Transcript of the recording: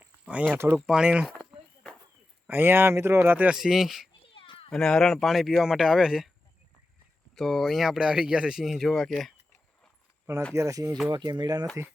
અહીંયા થોડુંક પાણીનું, અહીંયા મિત્રો રાતે સિંહ અને હરણ પાણી પીવા માટે આવે છે. તો અહીંયા આપણે આવી ગયા છે સિંહ જોવા કે, પણ અત્યારે સિંહ જોવા કે મળ્યા નથી.